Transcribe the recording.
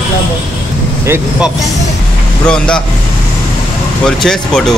Egg puffs bro, இந்தா ஒரு chase போட்டு.